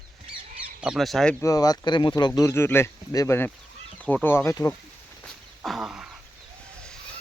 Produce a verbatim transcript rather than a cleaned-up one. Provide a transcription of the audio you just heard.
આપણે સાહેબ વાત કરીએ, હું થોડોક દૂર છું એટલે બે બંને ફોટો આવે થોડોક. હા.